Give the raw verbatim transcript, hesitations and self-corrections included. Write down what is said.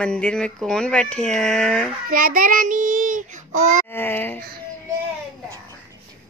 मंदिर में कौन बैठे हैं? राधा रानी और।